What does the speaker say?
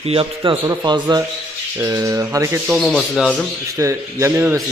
Yaptıktan sonra fazla hareketli olmaması lazım. İşte yem yememesi.